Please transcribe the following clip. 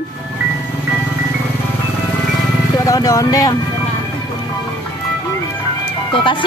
Tuh ada ondel-ondel. Tuh kasih.